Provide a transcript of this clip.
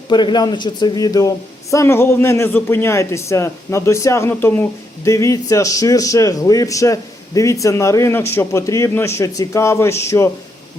Переглянувши це відео. Саме головне, не зупиняйтеся на досягнутому, дивіться ширше, глибше, дивіться на ринок, що потрібно, що цікаво, що.